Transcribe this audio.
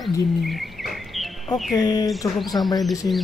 Gini. Oke, cukup sampai di sini.